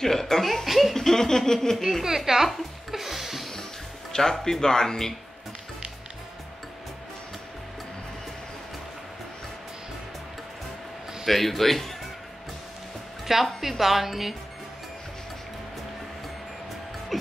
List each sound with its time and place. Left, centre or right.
0.0 s speech: centre
0.7 s speech: centre
0.9 s speech: centre
2.0 s a sound: centre
4.1 s speech: centre
11.2 s speech: centre
13.6 s speech: centre
17.1 s music: centre